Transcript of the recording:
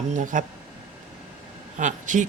นะครับ อชิ